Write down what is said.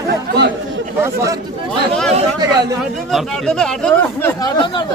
Bak. Bak. Bak. Geldi. Erdem, Erdem, Erdem nerede?